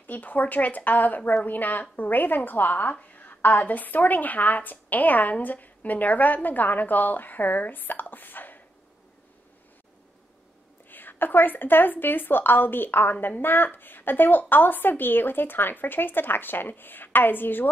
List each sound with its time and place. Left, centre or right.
0.0 s a woman's voice: left
10.9 s a woman's voice: left